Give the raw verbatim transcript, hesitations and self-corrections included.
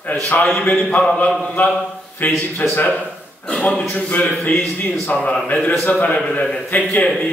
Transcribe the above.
Yani şaibeli paralar bunlar feyzi keser. Onun için böyle feyizli insanlara, medrese talebelerine, tekke ehli.